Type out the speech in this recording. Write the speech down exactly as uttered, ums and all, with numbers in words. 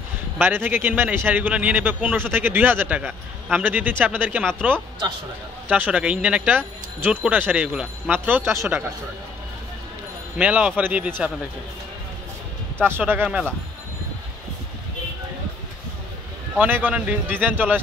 বাইরে থেকে কিনবেন এই শাড়িগুলো নিয়ে নেবে পনেরোশো থেকে দুই হাজার টাকা। আমরা দিয়ে দিচ্ছি আপনাদেরকে মাত্র চারশো টাকা। চারশো টাকা। ইন্ডিয়ান একটা জোট কোটা শাড়ি, এগুলো মাত্র চারশো টাকা। মেলা অফারে দিয়ে দিচ্ছি আপনাদেরকে চারশো টাকার মেলা। অনেক অনেক ডিজাইন চলে।